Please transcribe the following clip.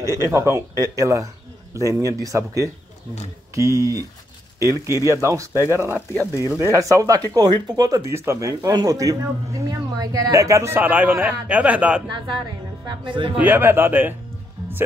E Falcão, ela, Leninha disse, sabe o quê? Que ele queria dar uns pega era na tia dele, né? Já saiu daqui corrido por conta disso também, por um motivo. De minha mãe, que era É que era do Saraiva, né? É verdade. Nazarena, foi a primeira E é verdade, é.